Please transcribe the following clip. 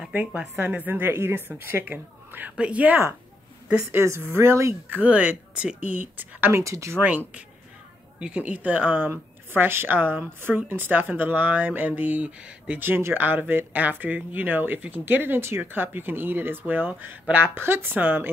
I think my son is in there eating some chicken. But yeah, this is really good to eat. I mean, to drink. You can eat the fresh fruit and stuff, and the lime and the ginger out of it after. You know, if you can get it into your cup, you can eat it as well. But I put some